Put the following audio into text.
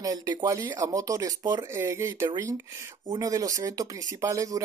El de Quali a Motorsport Gathering, uno de los eventos principales.